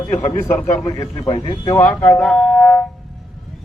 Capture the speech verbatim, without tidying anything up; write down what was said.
हमी सरकारनं घेतली पाहिजे, तेव्हा हा कायदा.